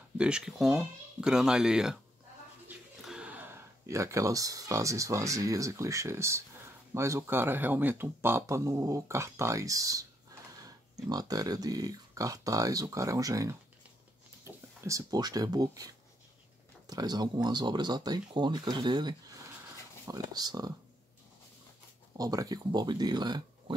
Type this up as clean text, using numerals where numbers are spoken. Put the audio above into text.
Desde que com grana alheia. E aquelas frases vazias e clichês. Mas o cara é realmente um papa no cartaz. Em matéria de cartaz, o cara é um gênio. Esse poster book traz algumas obras até icônicas dele. Olha essa obra aqui com Bob Dylan, com